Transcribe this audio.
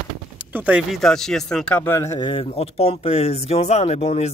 Tutaj widać, jest ten kabel od pompy związany, bo on jest